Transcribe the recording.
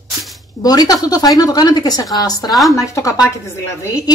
Μπορείτε αυτό το φαΐ να το κάνετε και σε γάστρα, να έχει το καπάκι της δηλαδή, ή